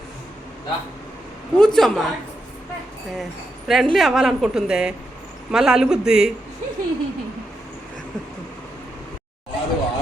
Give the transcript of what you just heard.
కూర్చోమ్మా. ఫ్రెండ్లీ అవ్వాలనుకుంటుంది, మళ్ళీ అలుగుద్ది.